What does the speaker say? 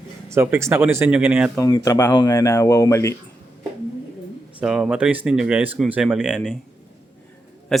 So flex na ko ni sa inyo kini atong trabaho nga na wow mali. So matrace ninyo guys kung sa'y mali ani.